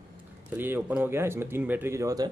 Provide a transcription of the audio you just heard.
चलिए ये ओपन हो गया। इसमें 3 बैटरी की ज़रूरत है।